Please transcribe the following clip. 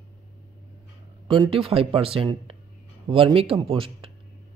25% vermi compost.